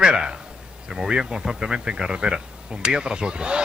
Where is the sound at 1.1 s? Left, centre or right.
Right.